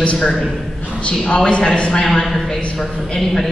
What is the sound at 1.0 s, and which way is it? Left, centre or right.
A man's voice, left.